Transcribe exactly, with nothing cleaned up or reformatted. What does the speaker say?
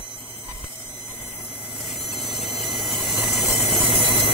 (no speech)